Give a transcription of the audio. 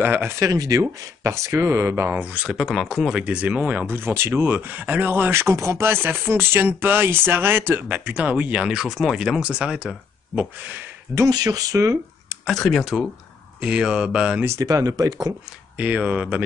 À faire une vidéo, parce que ben, vous serez pas comme un con avec des aimants et un bout de ventilo. Alors je comprends pas, ça fonctionne pas, il s'arrête. Bah putain, oui, il y a un échauffement, évidemment que ça s'arrête. Bon. Donc sur ce, à très bientôt, et bah n'hésitez pas à ne pas être con, et bah,